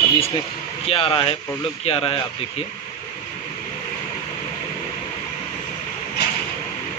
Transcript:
अभी इसमें क्या आ रहा है, प्रॉब्लम क्या आ रहा है आप देखिए।